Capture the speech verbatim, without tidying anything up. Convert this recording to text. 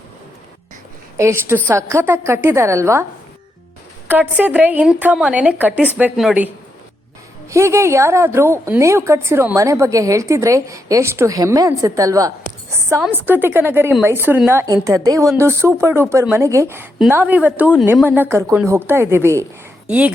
ಎಷ್ಟು ಸಖತ್ತಾಗಿ ಕಟ್ಟಿದಾರಲ್ವಾ? ಕಟ್ಸಿದ್ರೆ ಇಂಥ ಮನೆನೇ ಕಟ್ಟಿಸ್ಬೇಕು ನೋಡಿ. ಹೀಗೆ ಯಾರಾದ್ರೂ ನೀವು ಕಟ್ಸಿರೋ ಮನೆ ಬಗ್ಗೆ ಹೇಳ್ತಿದ್ರೆ ಎಷ್ಟು ಹೆಮ್ಮೆ ಅನ್ಸುತ್ತಲ್ವಾ? ಸಾಂಸ್ಕೃತಿಕ ನಗರಿ ಮೈಸೂರಿನ ಇಂಥದ್ದೇ ಒಂದು ಸೂಪರ್ ಡೂಪರ್ ಮನೆಗೆ ನಾವಿವತ್ತು ನಿಮ್ಮನ್ನ ಕರ್ಕೊಂಡು ಹೋಗ್ತಾ ಇದ್ದೀವಿ. ಈಗ.